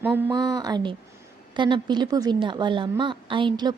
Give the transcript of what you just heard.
మమ్మా అని. తన పిలుపు విన్న వాళ్ళ అమ్మ ఆ ఇంట్లో.